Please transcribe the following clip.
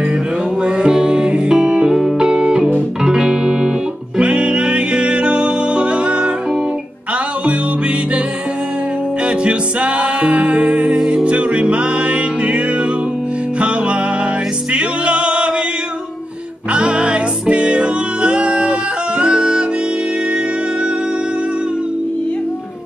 Away. When I get older, I will be there at your side to remind you how I still love you. I still love you.